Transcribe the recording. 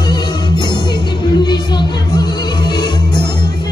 C'est éblouissant.